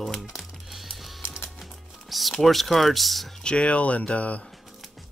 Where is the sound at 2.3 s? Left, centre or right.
Centre.